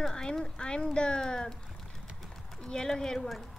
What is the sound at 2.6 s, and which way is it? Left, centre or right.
Speech, centre.